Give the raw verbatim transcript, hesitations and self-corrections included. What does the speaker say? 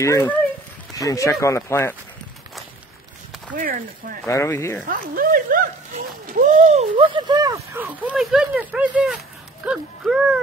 She didn't, she didn't check on the plant. Where in the plant? Right over here. Oh, Louie, look! Oh, look at that! Oh my goodness, right there! Good girl!